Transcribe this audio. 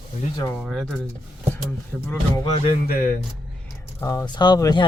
걸리죠. 애들이 참 배부르게 먹어야 되는데. 사업을 해야.